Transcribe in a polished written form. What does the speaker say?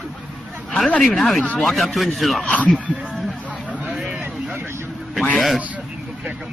How did that even happen? He just walked up to it and just like, I guess.